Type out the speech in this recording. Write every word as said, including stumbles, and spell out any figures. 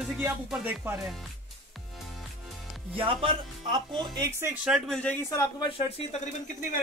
जैसे कि आप ऊपर देख पा रहे हैं, यहाँ पर आपको एक से एक शर्ट मिल जाएगी। सर आपके पास शर्ट की तकरीबन कितनी?